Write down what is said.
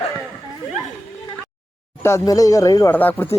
ಆದ್ಮೇಲೆ ಈಗ ರೈಡ್ ಹೊಡೆದಾಕ್ಬಿಡ್ತೀವಿ.